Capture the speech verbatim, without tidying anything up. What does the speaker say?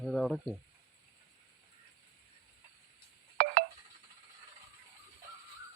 അവിടേക്ക്.